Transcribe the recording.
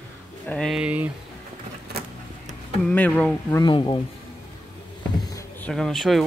A mirror removal. So I'm gonna show you.